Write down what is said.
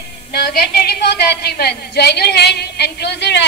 Now get ready for Gayatri Mantra. Join your hand and close your eyes.